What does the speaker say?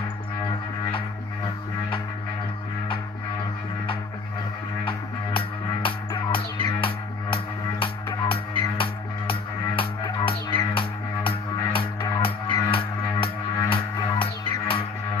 (no speech)